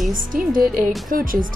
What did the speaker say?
deemed it a coach's